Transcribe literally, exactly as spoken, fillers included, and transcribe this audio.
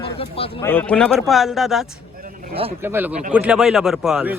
अ, कुणाबर पळाल दादा आज? कुठल्या बैला? कुठल्या बैलाबर पळाल?